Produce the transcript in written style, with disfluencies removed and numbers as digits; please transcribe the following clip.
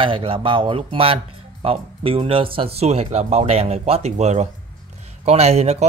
Hoặc là bao Luxman, bao Pioneer Sansui hoặc là bao đèn này quá tuyệt vời rồi. Con này thì nó có.